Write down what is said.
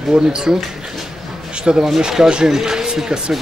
Zbornicu. Šta da vam još kažem, slika sve.